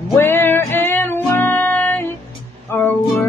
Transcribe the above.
Where and why are